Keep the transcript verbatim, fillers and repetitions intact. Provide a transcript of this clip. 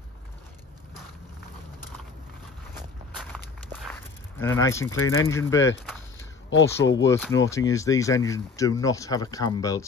And a nice and clean engine bay. Also worth noting is these engines do not have a cam belt.